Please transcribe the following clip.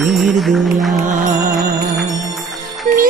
দোলা।